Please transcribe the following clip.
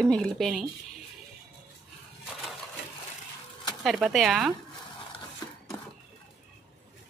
మిగిలిపోయినాయి. సరిపోతాయా?